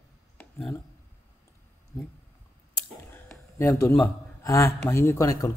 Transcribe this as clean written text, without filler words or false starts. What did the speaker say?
Đó. Đây em Tuấn mở. À mà hình như con này còn.